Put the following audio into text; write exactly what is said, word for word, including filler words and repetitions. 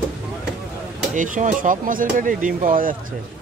এই সময় সব মাছের পেটেই ডিম পাওয়া যাচ্ছে।